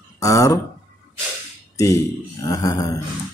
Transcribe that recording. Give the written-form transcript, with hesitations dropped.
R T.